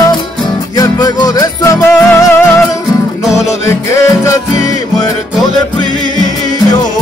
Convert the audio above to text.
Y el fuego de su amor no lo dejes allí muerto de frío.